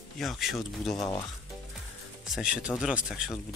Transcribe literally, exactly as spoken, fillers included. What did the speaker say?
Jak się odbudowała. W sensie to odrosty, jak się odbudowała.